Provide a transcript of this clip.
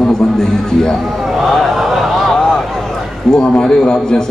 को बंद नहीं किया। वो हमारे और आप जैसे।